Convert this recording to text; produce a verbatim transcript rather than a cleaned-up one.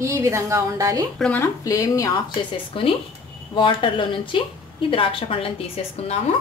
ఈ విధంగా ఉండాలి. ఇప్పుడు మనం ఫ్లేమ్ని ఆఫ్ చేసేసుకుని వాటర్లో నుంచి ఈ ద్రాక్ష పండ్లను తీసేసుకుందాము.